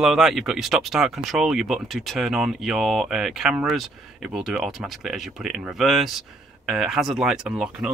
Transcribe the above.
Below that, you've got your stop-start control, your button to turn on your cameras. It will do it automatically as you put it in reverse. Hazard lights and lock and